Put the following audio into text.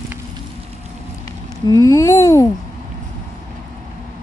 Mu.